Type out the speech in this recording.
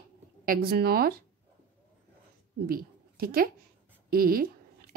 XNOR B, ठीक है, ए।